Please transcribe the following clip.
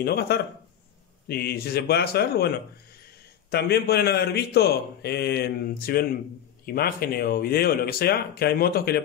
No gastar. Y si se puede hacer, bueno. También pueden haber visto, si ven imágenes o videos, lo que sea, que hay motos que le